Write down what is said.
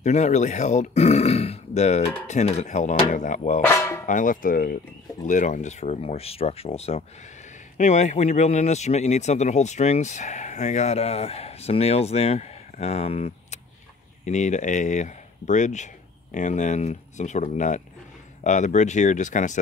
They're not really held. The tin isn't held on there that well. I left the lid on just for more structural. So anyway, when you're building an instrument, you need something to hold strings. I got some nails there. You need a bridge and then some sort of nut. The bridge here just kind of